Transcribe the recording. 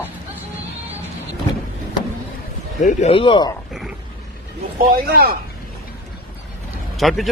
해리 아이가. 육포 아이가. 잘 삐져.